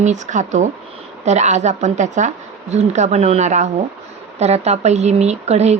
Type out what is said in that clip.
नेहमीच खातो, तर आज आपण त्याचा झुणका बनवणार आहोत. तर आता पहिली मी कढई.